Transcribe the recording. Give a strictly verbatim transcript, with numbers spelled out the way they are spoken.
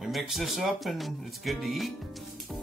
We mix this up and it's good to eat.